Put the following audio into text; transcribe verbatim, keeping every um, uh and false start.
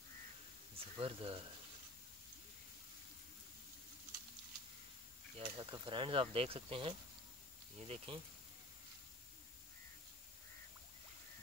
ज़बरदस्त। जैसा कि फ्रेंड्स आप देख सकते हैं, ये देखें।